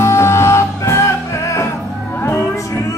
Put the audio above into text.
Baby, won't you?